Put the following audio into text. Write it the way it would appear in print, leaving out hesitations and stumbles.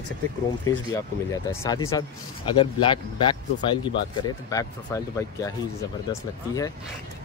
सकते हैं Chrome finish भी आपको मिल जाता है। साथ ही साथ अगर black back profile की बात करें तो बैक प्रोफाइल तो भाई क्या ही ज़बरदस्त लगती है।